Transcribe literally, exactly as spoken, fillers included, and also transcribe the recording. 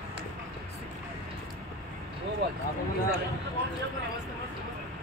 Go ball.